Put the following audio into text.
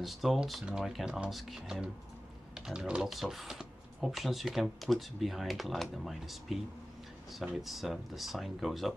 Installed. Now I can ask him, and there are lots of options you can put behind, like the -p. So it's the sign goes up.